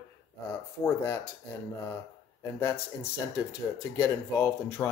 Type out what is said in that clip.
for that, and that's incentive to get involved and try.